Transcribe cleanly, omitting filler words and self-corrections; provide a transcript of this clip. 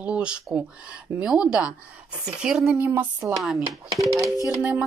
Ложку меда с эфирными маслами. А эфирные